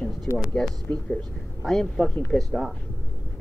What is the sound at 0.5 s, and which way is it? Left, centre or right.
Speech, centre.